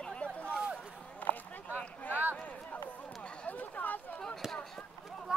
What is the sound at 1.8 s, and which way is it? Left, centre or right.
Speech, left.